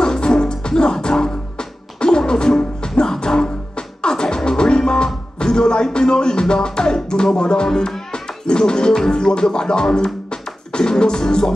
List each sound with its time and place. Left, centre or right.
0.0 s music: left
7.3 s speech: left